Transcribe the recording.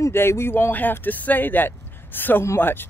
Day we won't have to say that so much.